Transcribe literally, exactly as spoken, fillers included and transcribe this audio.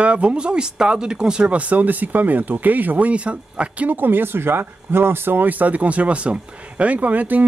Uh, vamos ao estado de conservação desse equipamento, ok? Já vou iniciar aqui no começo já com relação ao estado de conservação. É um equipamento em